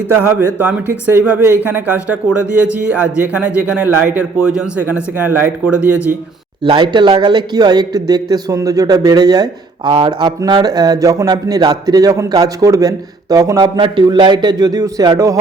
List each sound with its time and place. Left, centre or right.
0.1 s speech: centre
6.7 s speech: centre